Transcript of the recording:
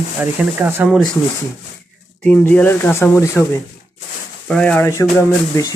আর এখানে কাঁচামরিচ নিছি, 3 রিয়ালের কাঁচামরিচ হবে, প্রায় 250 গ্রামের বেশি।